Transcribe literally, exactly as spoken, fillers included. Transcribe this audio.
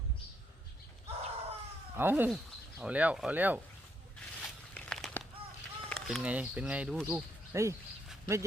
เอาเอาแล้วเอาแล้ว เป็นไงเป็นไงดูดูเฮ้ย ไม่